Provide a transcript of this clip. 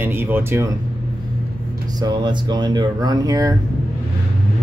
And Evotune. So let's go into a run here.